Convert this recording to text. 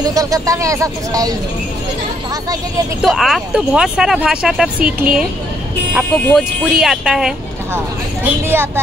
कलकत्ता में ऐसा कुछ है ही नहीं। भाषा के लिए दिक्कत। तो आप तो बहुत सारा भाषा तब सीख लिए। आपको भोजपुरी आता है? हाँ, हिंदी आता।